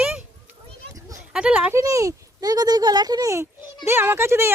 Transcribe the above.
একটা লাঠি নেই, দেখো দেখো লাঠি নেই, দে আমার কাছে দে।